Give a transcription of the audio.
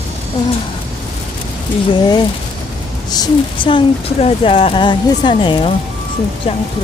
이게 신창프라자 회사네요. 신창.